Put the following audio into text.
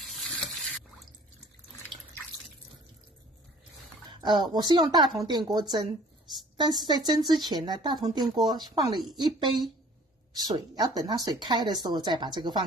我是用大同电锅蒸，但是在蒸之前呢，大同电锅放了一杯水，要等它水开的时候再把这个放。